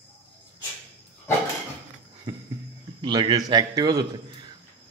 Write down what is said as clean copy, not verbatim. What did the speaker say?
लगेच ॲक्टिव्हच होते.